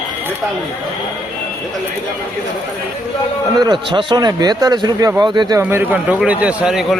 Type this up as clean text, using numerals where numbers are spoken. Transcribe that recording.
તો મિત્રો, 642 રૂપિયા ભાવ થયો છે. અમેરિકન ઢોકળી છે, સારી ક્વોલિટી.